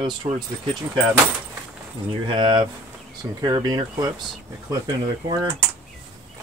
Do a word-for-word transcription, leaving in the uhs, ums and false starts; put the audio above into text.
Goes towards the kitchen cabinet, and you have some carabiner clips that clip into the corner.